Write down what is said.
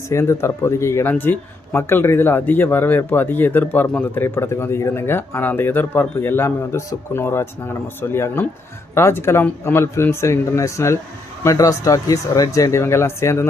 சேர்ந்து தற்போதைக்கு இணைஞ்சி மக்கள் ரீதியில் அதிக வரவேற்பு, அதிக எதிர்பார்ப்பு அந்த திரைப்படத்துக்கு வந்து இருந்துங்க. ஆனால் அந்த எதிர்பார்ப்பு எல்லாமே வந்து சுக்கு நூறாச்சுனாங்க நம்ம சொல்லி ஆகணும். Raj Kamal films international, Madras talkies, red giant இவங்க எல்லாம் சேர்ந்து.